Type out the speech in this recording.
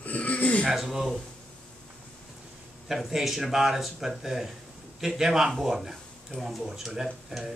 Has a little hesitation about it, but they're on board now. They're on board, so that,